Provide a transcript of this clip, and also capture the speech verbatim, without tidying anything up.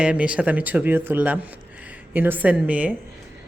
মেয়ের সাথে আমি ছবিও তুললাম, ইনোসেন্ট মেয়ে।